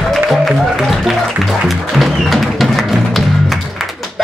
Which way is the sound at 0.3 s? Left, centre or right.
Centre.